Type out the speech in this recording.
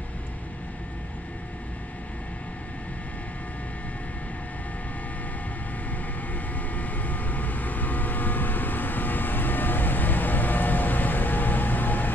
(no speech)